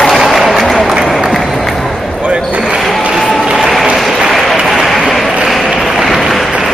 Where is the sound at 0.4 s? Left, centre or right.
Centre.